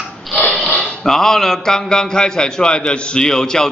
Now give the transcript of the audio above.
然后呢，刚刚开采出来的石油叫。